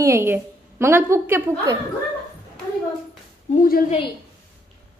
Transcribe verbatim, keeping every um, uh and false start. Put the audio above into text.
है ये। मंगल फूक के फूक के। अरे बाप, मुंह जल जाई।